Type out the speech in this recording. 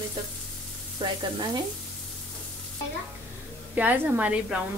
तक फ्राई करना है। प्याज हमारे ब्राउन।